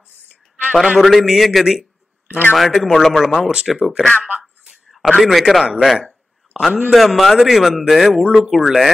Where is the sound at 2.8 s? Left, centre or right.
Centre.